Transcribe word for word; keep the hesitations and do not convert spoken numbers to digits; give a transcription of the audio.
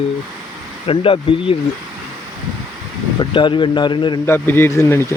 ரெண்டாக பிரியுது. வெட்டாறு வெண்ணாறுன்னு ரெண்டாக பிரியுதுன்னு நினைக்கிறேன்.